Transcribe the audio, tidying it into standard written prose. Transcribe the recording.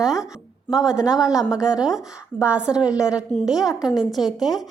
మా వదిన వాళ్ళ అమ్మగారు బాసర వెళ్ళారటండి. అక్కడి నుంచి అయితే.